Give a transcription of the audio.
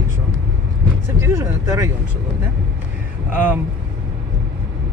Subdivision — это район жилой, да?